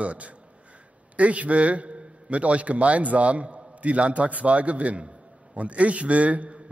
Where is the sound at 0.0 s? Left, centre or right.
Right.